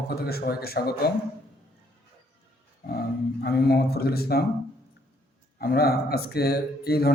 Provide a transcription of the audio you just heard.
পক্ষ থেকে সবাইকে স্বাগতম। আমি মোহাম্মদ ফরিদুল ইসলাম। আমরা আজকে এই ধরনের।